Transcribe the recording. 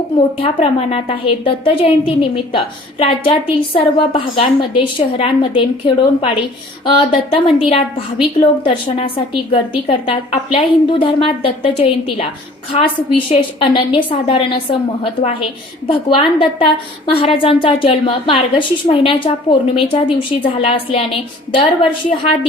मोठ्या प्रमाणात आहे. दत्त जयंतीनिमित्त राज्यातील सर्व भागांमध्ये, शहरांमध्ये, खेडोपाडी दत्त मंदिरात भाविक लोक दर्शनासाठी गर्दी करतात. आपल्या हिंदू धर्मात दत्त जयंतीला खास, विशेष, अनन्यसाधारण असं महत्त्व आहे. भगवान दत्ता महाराजांचा जन्म मार्गशीर्ष महिन्याच्या पौर्णिमेच्या दिवशी झाला असल्याने दरवर्षी हा